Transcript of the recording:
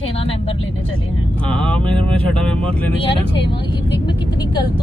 छठवां मेंबर लेने चले हैं। हाँ, मैंने छठा मेंबर लेने चले। यार छठवां, ये देख मैं कितनी गलत।